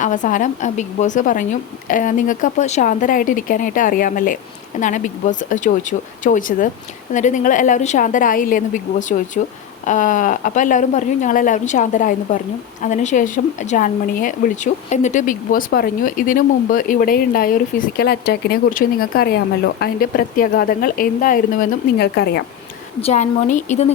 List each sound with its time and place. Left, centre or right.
0.0 s a woman's voice: left
23.0 s speech: left